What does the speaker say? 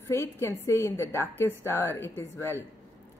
Faith can say in the darkest hour, it is well.